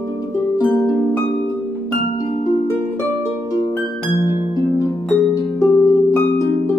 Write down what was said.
(no speech)